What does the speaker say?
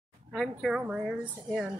I'm Carol Myers, and